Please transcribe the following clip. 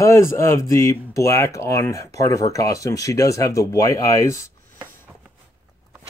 Because of the black on part of her costume, she does have the white eyes.